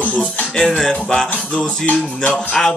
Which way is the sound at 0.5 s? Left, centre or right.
Centre.